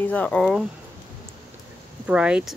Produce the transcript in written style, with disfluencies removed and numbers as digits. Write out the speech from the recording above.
These are all bright.